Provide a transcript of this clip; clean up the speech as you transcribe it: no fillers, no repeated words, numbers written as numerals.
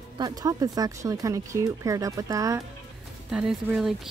That top is actually kind of cute paired up with that. That is really